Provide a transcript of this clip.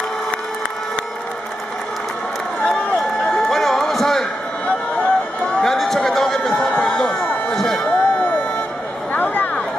Bueno, vamos a ver. Me han dicho que tengo que empezar por el 2, puede ser. Laura.